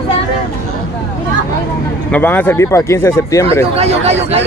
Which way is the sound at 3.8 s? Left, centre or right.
Right.